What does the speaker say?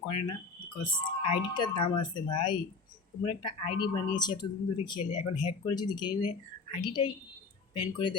করে না, because আইডিটার দাম আছে ভাই। এমন একটা আইডি বানিয়েছি এতদিন ধরে খেলে, এখন হ্যাক করে যদি গেমে আইডিটাই ব্যান করে দেয়।